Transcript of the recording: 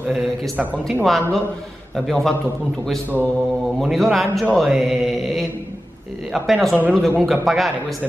Che sta continuando. Abbiamo fatto appunto questo monitoraggio e appena sono venute comunque a pagare queste